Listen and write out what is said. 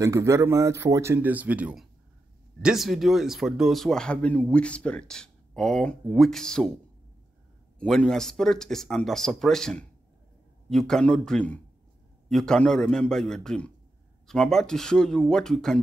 Thank you very much for watching this video. This video is for those who are having weak spirit or weak soul. When your spirit is under suppression, you cannot dream. You cannot remember your dream. So I'm about to show you what you can